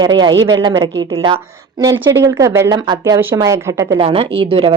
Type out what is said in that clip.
ഏറെയായി വെള്ളമിറക്കിയിട്ടില്ല. നെൽച്ചെടികൾക്ക് വെള്ളം അത്യാവശ്യമായ ഘട്ടത്തിലാണ് ഈ ദുരവസ്ഥ.